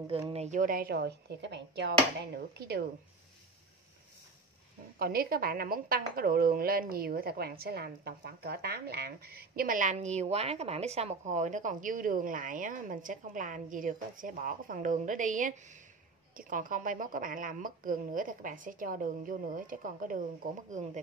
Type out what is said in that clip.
Gừng này vô đây rồi thì các bạn cho vào đây nửa ký đường. Còn nếu các bạn nào muốn tăng cái độ đường lên nhiều thì các bạn sẽ làm tầm khoảng cỡ 8 lạng. Nhưng mà làm nhiều quá các bạn biết sao một hồi nó còn dư đường lại á, mình sẽ không làm gì được, sẽ bỏ cái phần đường đó đi á. Chứ còn không mai mốt các bạn làm mất gừng nữa thì các bạn sẽ cho đường vô nữa, chứ còn cái đường của mất gừng thì.